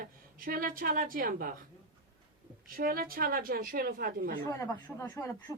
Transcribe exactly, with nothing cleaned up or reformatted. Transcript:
Şöyle çalacağım bak. Şöyle çalacağım şöyle Fadime Hanım. Şöyle bak şuradan şöyle şu.